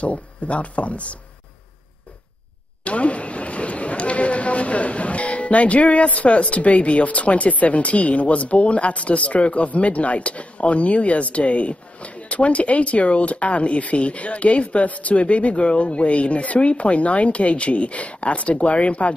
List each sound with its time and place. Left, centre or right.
0.0 s speech: left
2.8 s speech: left